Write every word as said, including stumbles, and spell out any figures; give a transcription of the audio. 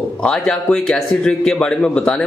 आज आपको एक ऐसी ट्रिक के बारे में बताने।